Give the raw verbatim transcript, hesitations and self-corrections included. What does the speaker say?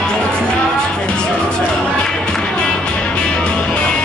Don't kill us, can't.